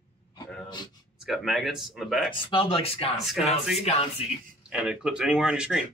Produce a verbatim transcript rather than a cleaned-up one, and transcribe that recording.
Um, it's got magnets on the back. Spelled like sconce. Sconcy. Sconcy. And it clips anywhere on your screen.